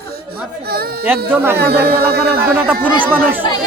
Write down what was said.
একজন আপনাদের এই এলাকার একজন একটা পুরুষ মানুষ।